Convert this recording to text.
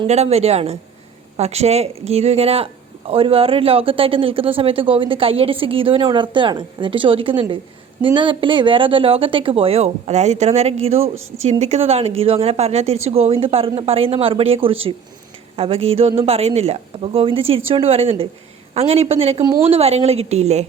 സങ്കടം വരികയാണ്. പക്ഷേ ഗീതു ഇങ്ങനെ ഒരു വേറൊരു ലോകത്തായിട്ട് നിൽക്കുന്ന സമയത്ത് ഗോവിന്ദ് കൈയടിച്ച് ഗീതുവിനെ ഉണർത്തുകയാണ്. എന്നിട്ട് ചോദിക്കുന്നുണ്ട്, നിന്ന നിപ്പിൽ വേറെ ഏതോ ലോകത്തേക്ക് പോയോ? അതായത് ഇത്ര നേരം ഗീതു ചിന്തിക്കുന്നതാണ് ഗീതു അങ്ങനെ പറഞ്ഞാൽ തിരിച്ച് ഗോവിന്ദ് പറയുന്ന മറുപടിയെക്കുറിച്ച്. അപ്പോൾ ഗീതു ഒന്നും പറയുന്നില്ല. അപ്പോൾ ഗോവിന്ദ് ചിരിച്ചുകൊണ്ട് പറയുന്നുണ്ട്, അങ്ങനെ ഇപ്പം നിനക്ക് 3 വരങ്ങൾ കിട്ടിയില്ലേ?